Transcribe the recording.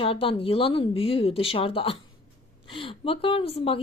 Dışarıdan yılanın büyüğü dışarıda. Bakar mısın bak.